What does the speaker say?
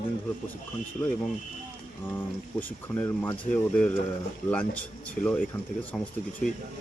দিন ধরে প্রশিক্ষণ ছিল এবং প্রশিক্ষণের মাঝে ওদের লাঞ্চ ছিল। এখান থেকে সমস্ত কিছুই।